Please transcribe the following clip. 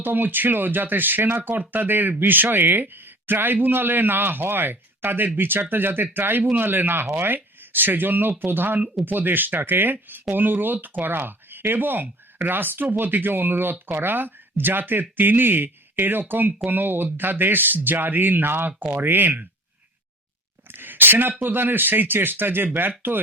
অন্যতম ছিল যাতে সেনাকর্তাদের বিষয়ে ট্রাইব্যুনালে না হয়, তাদের বিচারটা যাতে ট্রাইব্যুনালে না হয়, সেজন্য প্রধান উপদেষ্টাকে অনুরোধ করা এবং রাষ্ট্রপতিকে অনুরোধ করা যাতে তিনি এরকম কোনো অধ্যাদেশ জারি না করেন। সেনাপ্রধানের সেই চেষ্টা যে ব্যর্থ।